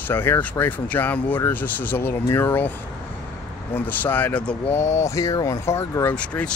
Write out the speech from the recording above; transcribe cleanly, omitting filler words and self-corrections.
So Hairspray from John Waters. This is a little mural on the side of the wall here on Hargrove Street.